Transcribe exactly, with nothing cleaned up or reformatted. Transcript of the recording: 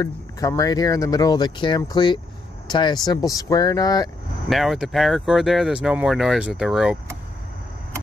Come right here in the middle of the cam cleat, tie a simple square knot. Now with the paracord there, there's no more noise with the rope.